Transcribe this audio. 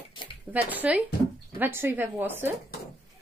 Wetrzyj. Wetrzyj we włosy.